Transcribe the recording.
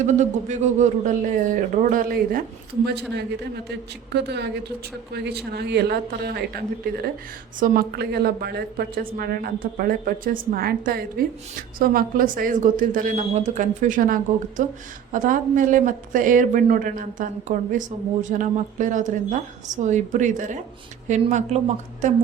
ಇದು ಬಂದು ಗುಬ್ಬಿಗೋಗೋ ರೋಡಲ್ಲೇ ಇದೆ. ತುಂಬ ಚೆನ್ನಾಗಿದೆ ಮತ್ತು ಚಿಕ್ಕದು ಆಗಿದ್ರು ಚೊಕ್ಕವಾಗಿ ಚೆನ್ನಾಗಿ ಎಲ್ಲ ಥರ ಐಟಮ್ ಇಟ್ಟಿದ್ದಾರೆ. ಸೊ ಮಕ್ಕಳಿಗೆಲ್ಲ ಬಳೆ ಪರ್ಚೇಸ್ ಮಾಡೋಣ ಅಂತ ಬಳೆ ಪರ್ಚೇಸ್ ಮಾಡ್ತಾ ಇದ್ವಿ. ಸೊ ಮಕ್ಕಳು ಸೈಜ್ ಗೊತ್ತಿಲ್ದಲೆ ನಮಗಂತೂ ಕನ್ಫ್ಯೂಷನ್ ಆಗೋಗಿತ್ತು. ಅದಾದಮೇಲೆ ಮತ್ತೆ ಏರ್ ಬೆಂಡ್ ನೋಡೋಣ ಅಂತ ಅಂದ್ಕೊಂಡ್ವಿ. ಸೊ ಮೂರು ಜನ ಮಕ್ಕಳಿರೋದ್ರಿಂದ, ಸೊ ಇಬ್ಬರು ಇದ್ದಾರೆ ಹೆಣ್ಮಕ್ಳು ಮತ್ತು.